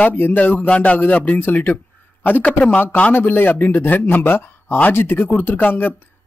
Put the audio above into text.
எந்த அளவுக்கு காண்டாகுது அப்படின்னு சொல்லிட்டு. அதுக்கப்புறமா காணவில்லை அப்படின்றத நம்ம ஆஜித்துக்கு கொடுத்துருக்காங்க.